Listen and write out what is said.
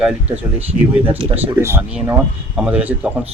লিগটা চলে, সেই ওয়েদারটার সাথে মানিয়ে নেওয়া আমাদের কাছে তখন।